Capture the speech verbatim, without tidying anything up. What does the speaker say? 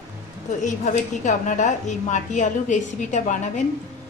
তো এইভাবে ঠিক আপনারা এই মাটি আলুর রেসিপিটা বানাবেন।